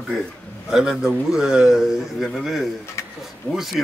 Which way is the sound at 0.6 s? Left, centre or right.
Centre.